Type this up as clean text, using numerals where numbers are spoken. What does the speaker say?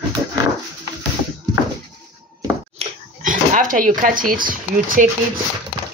After you cut it, you take it.